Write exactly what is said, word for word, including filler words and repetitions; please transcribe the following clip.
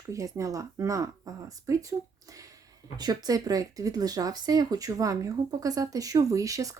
Я зняла на спицю. Щоб цей проєкт відлежався, я хочу вам його показати, що ви ще.